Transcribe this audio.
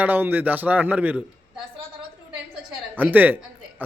తేడా ఉంది. దసరా అంటున్నారు మీరు. దసరా తర్వాత 2 టైమ్స్ వచ్చారు. అంతే. అంతే.